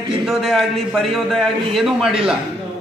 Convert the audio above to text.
ತಿದ್ದೋದೇ ಆಗಲಿ ಬರೆಯೋದೇ ಆಗಲಿ ಏನೂ ಮಾಡಿಲ್ಲ.